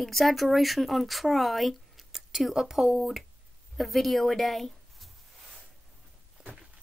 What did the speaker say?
Exaggeration on try to uphold a video a day.